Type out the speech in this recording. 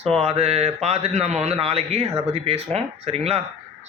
So அதை பார்த்துட்டு நம்ம வந்து நாளைக்கு அதை பற்றி பேசுவோம், சரிங்களா?